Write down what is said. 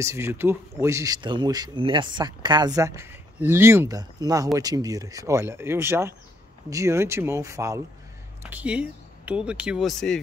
Esse vídeo tour, hoje estamos nessa casa linda na Rua Timbiras. Olha, eu já de antemão falo que tudo que você